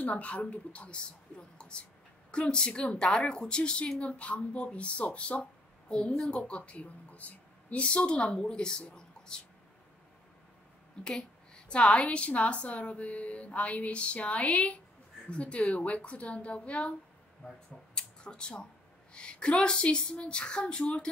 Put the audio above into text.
난 발음도 못하겠어. 이러는 거지. 그럼 지금 나를 고칠 수 있는 방법이 있어, 없어? 없는 것 같아. 이러는 거지. 있어도 난 모르겠어. 이러는 거지. 오케이? 자, I wish 나왔어요, 여러분. I wish I could. 왜 could 한다고요? 말투. 그렇죠. 그럴 수 있으면 참 좋을 텐데.